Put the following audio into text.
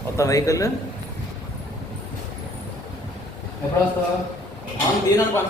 కొత్త వెహికల్. ఎప్పుడు వస్తావు? అవును, దీని.